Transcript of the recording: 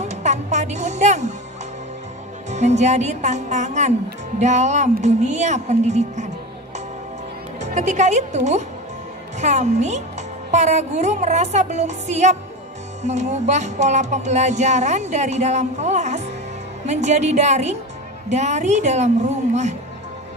Tanpa diundang menjadi tantangan dalam dunia pendidikan. Ketika itu, kami para guru merasa belum siap mengubah pola pembelajaran dari dalam kelas menjadi daring dari dalam rumah.